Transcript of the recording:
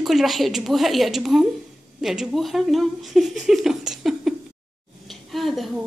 الكل راح يعجبوها، يعجبوها، no. هذا هو.